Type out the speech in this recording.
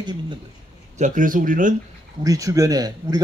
책임 있는 거예요. 자, 그래서 우리는 우리 주변에 우리가